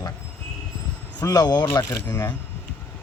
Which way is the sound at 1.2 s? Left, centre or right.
Left.